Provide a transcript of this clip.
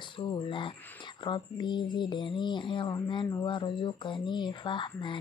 Rasula. Rabbi zidni ilman warzuqni fahman.